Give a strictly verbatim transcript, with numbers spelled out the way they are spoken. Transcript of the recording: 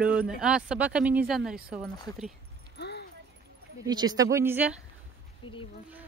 А, с собаками нельзя нарисовано, смотри. Вичи, с тобой нельзя? Бери его.